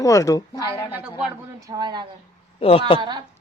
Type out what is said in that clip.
कोणास ठाऊक. नाही, आता गोड बोलून ठेवायला लागल. महाराज.